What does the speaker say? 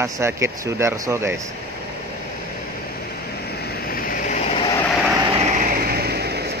Sakit Soedarso guys.